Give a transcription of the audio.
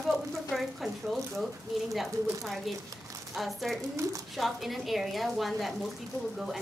We prefer controlled growth, meaning that we would target a certain shop in an area, one that most people will go.